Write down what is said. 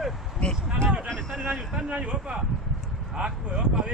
Stani na nju, Džane, stani na nju, stani na nju, opa. Tako je, opa.